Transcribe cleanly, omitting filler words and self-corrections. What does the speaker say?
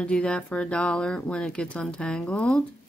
Do that for $1 when it gets untangled.